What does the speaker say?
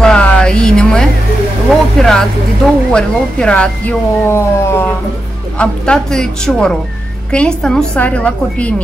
La inimă, l-a operat, de două ori l-a operat, eu amputat ciorul. Câinele ăsta nu sare la copiii.